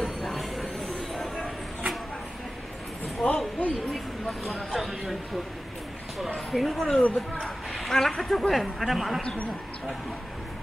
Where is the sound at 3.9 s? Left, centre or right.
Centre.